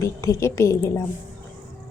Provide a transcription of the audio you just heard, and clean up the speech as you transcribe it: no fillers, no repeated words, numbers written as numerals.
দিক থেকে পেয়ে গেলাম।